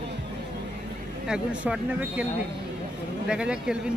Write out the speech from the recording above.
এখন শট নেবে কেলভিন, দেখা যাক কেলভিন।